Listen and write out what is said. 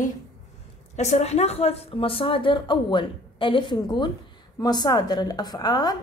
هسه راح ناخذ مصادر. أول ألف نقول مصادر الأفعال.